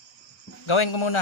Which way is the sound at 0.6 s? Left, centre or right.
Left.